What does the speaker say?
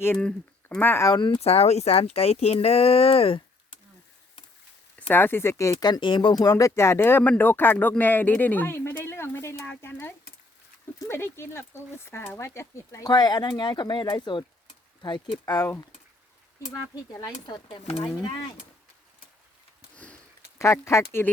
กินก็มาเอาสาวอีสานไกลถิ่นเด้อ สาวศรีสะเกษกันเองบ่ห่วงเด้อจ้าเด้อมันดกคักดกแน่ดีเด้อนี่ ไม่ได้เรื่องไม่ได้ราวจันเอ้ย ไม่ได้กินหรอกกูอุตส่าห์ว่าจะไลฟ์ ค่อยอันนั้นไงค่อยไม่ไลฟ์สดถ่ายคลิปเอา พี่ว่าพี่จะไลฟ์สดแต่มันไลฟ์ไม่ได้ คักคักอีหลี